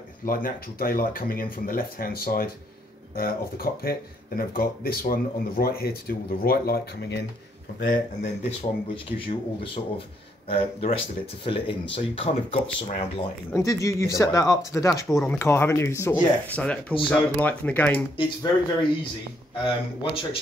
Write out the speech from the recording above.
Like natural daylight coming in from the left-hand side of the cockpit. Then I've got this one on the right here to do all the right light coming in from there, and then this one which gives you all the sort of the rest of it to fill it in. So you kind of got surround lighting. And did you've set that up to the dashboard on the car, haven't you? Sort of, yeah. So that it pulls out the light from the game. It's very, very easy. Once you actually